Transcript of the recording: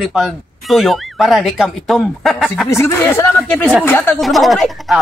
Pagtuyo para di kam itom. Sige, pre, sige, pre. Salamat kay pre, sige, gihatag ko trabaho, pre.